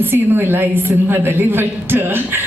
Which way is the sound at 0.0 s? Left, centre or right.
Right.